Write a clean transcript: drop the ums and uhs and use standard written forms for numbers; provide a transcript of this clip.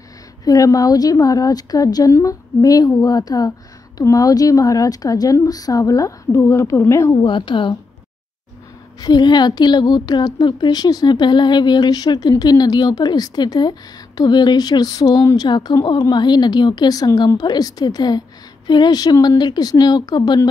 फिर है माऊजी महाराज का जन्म में हुआ था। तो माऊजी महाराज का जन्म सावला डूंगरपुर में हुआ था। फिर है अति लघु उत्तरात्मक प्रश्न। इसमें पहला है बेरेश्वर किन किन नदियों पर स्थित है? तो बेरेश्वर सोम, जाखम और माही नदियों के संगम पर स्थित है। फिर है शिव मंदिर किसने और कब बनवाया?